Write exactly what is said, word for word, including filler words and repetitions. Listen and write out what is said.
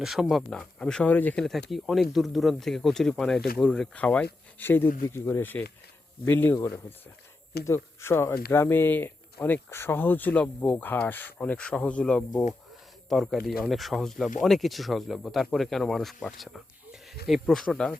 সম্ভব না। আমি শহরে যেখানে থাকি, অনেক দূর দূরান্ত থেকে কচুরি পানা এটা গরুরে খাওয়ায়, সেই দুধ বিক্রি করে এসে বিল্ডিংও করে ফেলছে। কিন্তু গ্রামে অনেক সহজলভ্য ঘাস, অনেক সহজলভ্য তরকারি, অনেক সহজলভ্য অনেক কিছু সহজলভ্য, তারপরে কেন মানুষ পারছে না? এই প্রশ্নটা।